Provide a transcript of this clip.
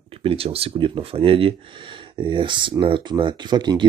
Kipindi cha usiku, je, tunafanyaje? Yes, na tuna kifaa kingine.